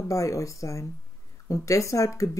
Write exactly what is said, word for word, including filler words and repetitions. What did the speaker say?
Bei euch sein. Und deshalb